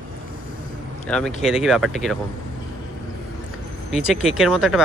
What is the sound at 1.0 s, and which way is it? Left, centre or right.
Speech, centre.